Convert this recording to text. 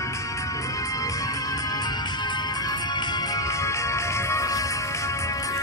(no speech)